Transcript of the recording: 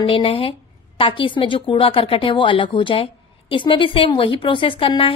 लेना है ताकि इसमें जो कूड़ा करकट है वो अलग हो जाए। इसमें भी सेम वही प्रोसेस करना है।